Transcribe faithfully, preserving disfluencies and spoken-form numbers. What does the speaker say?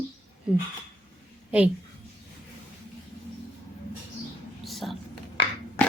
ఎయ్. చాలు.